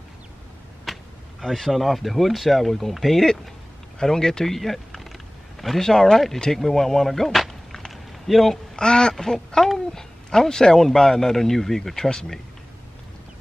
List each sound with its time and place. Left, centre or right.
0.9 s a sound: centre
1.4 s speech: centre
8.7 s speech: centre